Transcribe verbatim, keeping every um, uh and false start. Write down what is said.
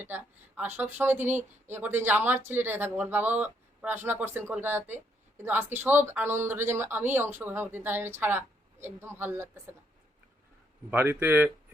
আর সবসময় তিনি ইয়ে করতেন যে আমার ছেলেটাই থাকবো। আমার বাবাও পড়াশোনা করছেন কলকাতাতে, কিন্তু আজকে সব আনন্দটা যে আমি অংশগ্রহণ করতেন, তার ছাড়া একদম ভালো লাগতেছে না। বাড়িতে।